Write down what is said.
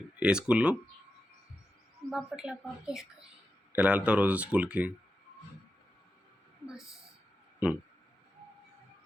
ఏ స్కూల్లో? Bapatla public school. ఎలా వెళ్తావు రోజు స్కూల్కి? బస్.